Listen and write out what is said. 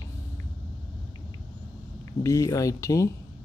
BIT.